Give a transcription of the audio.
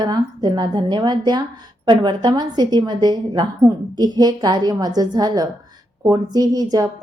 करा, त्यांना धन्यवाद द्या, पण वर्तमान स्थितीमध्ये राहून की हे कार्य माझं झालं. कोणतीही जप.